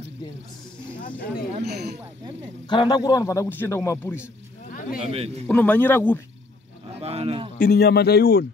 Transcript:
Evidence. Kana ndakurova ndobva ndakuti chienda kumapurisa. Unomhanyira kupi? Ini nyama ndaiona.